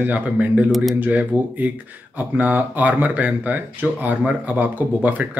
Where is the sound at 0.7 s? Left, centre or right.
Centre.